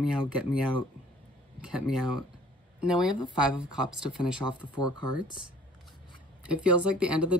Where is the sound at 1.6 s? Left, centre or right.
Centre.